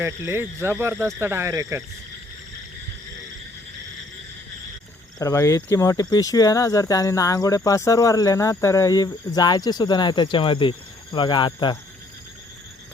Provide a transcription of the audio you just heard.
भेटली जबरदस्त डायरेक्टच. तर बघा, इतकी मोठी पिशवी आहे ना, जर त्याने नांगोडे पसरवरले ना तर ही जायची सुद्धा नाही त्याच्यामध्ये. बघा आता.